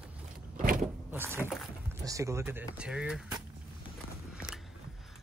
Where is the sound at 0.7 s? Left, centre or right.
Centre.